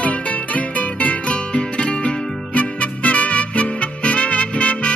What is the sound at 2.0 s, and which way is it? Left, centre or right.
Music, left.